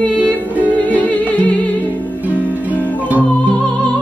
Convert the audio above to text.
Evening.